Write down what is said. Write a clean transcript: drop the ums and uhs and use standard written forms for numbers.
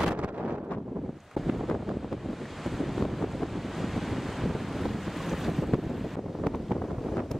(no speech)